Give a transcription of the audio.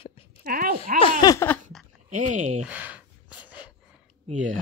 Ow, ow. Hey. Yeah.